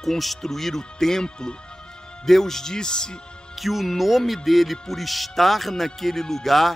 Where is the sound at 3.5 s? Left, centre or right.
Centre.